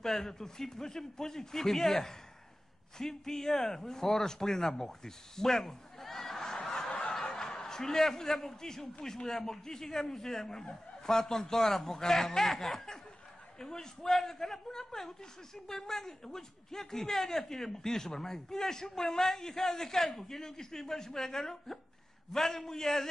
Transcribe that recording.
Το πώς ΦΠΑ. ΦΠΑ. Φόρος πριν αποκτήσεις. Μπράβο. Σου λέει αφού θα αποκτήσει ο πούς που θα αποκτήσει, γάμισε. Φά τον τώρα από καταβολικά. Εγώ της πω, καλά, πού να πάει, εγώ στο σούπερ μάρκετ. Εγώ τι ακριβία είναι αυτή ρε μου. Πήγε σούπερ μάρκετ. Πήγα σούπερ μάρκετ, είχα ένα δεκάρικο και λέω και στο υπάλληλο, σε παρακαλώ, βάλε μου για